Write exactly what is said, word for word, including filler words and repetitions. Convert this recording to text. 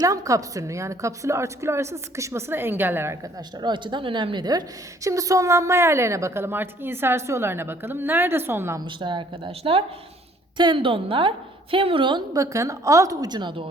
Eklem kapsülünü, yani kapsülü artikülaris'in sıkışmasını engeller arkadaşlar. O açıdan önemlidir. Şimdi sonlanma yerlerine bakalım. Artık insersiyonlarına bakalım. Nerede sonlanmışlar arkadaşlar? Tendonlar femurun bakın alt ucuna doğru.